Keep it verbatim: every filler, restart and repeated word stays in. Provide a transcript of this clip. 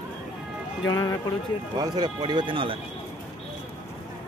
ଜଣା ନା ପଡୁଛି। ଭଲସେ ପଡ଼ିବ ନହେଲେ।